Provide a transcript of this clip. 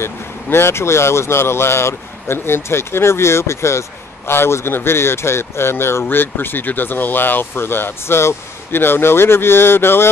Naturally, I was not allowed an intake interview because I was going to videotape, and their rig procedure doesn't allow for that. So, you know, no interview, no